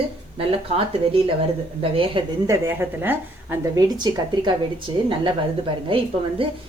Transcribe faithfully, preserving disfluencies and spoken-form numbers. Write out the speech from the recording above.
நல்லா காற்று வெளியில் வருது. அந்த வேக வெந்த வேகத்தில் அந்த வெடிச்சு கத்திரிக்காய் வெடிச்சு நல்லா வருது பாருங்க. இப்போ வந்து.